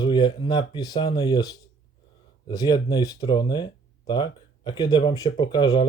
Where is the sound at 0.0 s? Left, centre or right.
Centre.